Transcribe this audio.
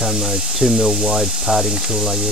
2mm wide parting tool I